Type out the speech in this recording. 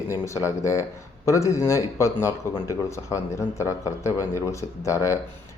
ನೇಮಿಸಲಾಗಿದೆ. ಪ್ರತಿದಿನ 24 ಗಂಟೆಗಳು ಸಹ ನಿರಂತರ ಕರ್ತವ್ಯ ನಿರ್ವಹಿಸುತ್ತಿದ್ದಾರೆ.